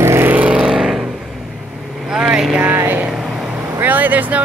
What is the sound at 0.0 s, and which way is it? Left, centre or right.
Vehicle, right.